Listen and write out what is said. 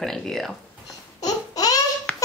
Con el video.